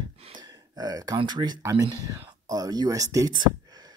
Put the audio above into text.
countries, I mean, US states.